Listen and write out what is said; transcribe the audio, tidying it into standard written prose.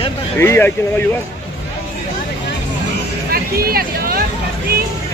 Sí, hay quien le va a ayudar. Aquí, adiós, aquí.